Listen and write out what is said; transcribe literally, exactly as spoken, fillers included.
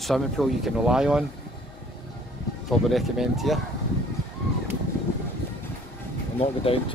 Swimming pool you can rely on. Probably recommend here. I'll not go down to.